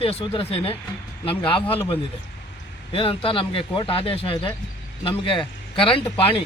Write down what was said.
ಶೂದ್ರ ಸೇನೆ ನಮಗೆ ಅಹವಾಲು ಬಂದಿದೆ. ಏನಂತ ನಮಗೆ ಕೋರ್ಟ್ ಆದೇಶ ಇದೆ, ನಮಗೆ ಕರೆಂಟ್ ಪಾಣಿ.